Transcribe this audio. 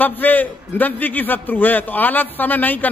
सबसे नजदीकी शत्रु है। तो आलस समय नहीं करना।